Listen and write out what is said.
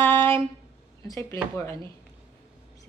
Unsay flavor ani?